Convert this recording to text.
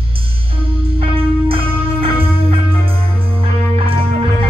(no speech)